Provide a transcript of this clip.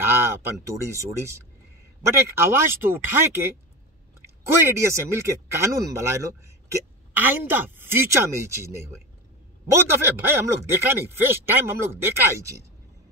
अपन तोड़ीस Odisha, but एक आवाज तो उठाए के कोई एडिया से मिलके कानून बनाए लो कि आइंदा फ्यूचर में ये चीज नहीं हुए। बहुत दफे भाई हम लोग देखा नहीं, फर्स्ट टाइम हम लोग देखा ये चीज।